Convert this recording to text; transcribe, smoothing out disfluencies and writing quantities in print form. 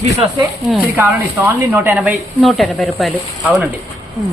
Piece వస్తే ఇది కావాలని ఇస్తాం. ఓన్లీ 180. 180 రూపాయలు. అవునండి.